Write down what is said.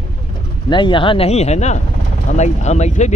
नहीं, यहाँ नहीं है ना, हम ऐसे भी।